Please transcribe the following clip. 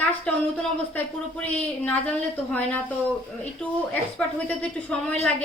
কাজটাও নতুন অবস্থায় পুরোপুরি না জানলে তো হয় না, তো একটু এক্সপার্ট হইতে তো একটু সময় লাগে।